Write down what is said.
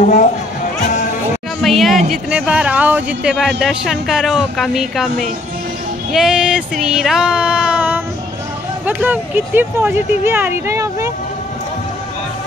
मैया जितने बार आओ जितने बार दर्शन करो कमी कम है। ये श्री राम, मतलब कितनी पॉजिटिव आ रही ना यहाँ पे।